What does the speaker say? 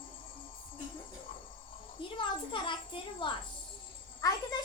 26 karakteri var. Arkadaşlar.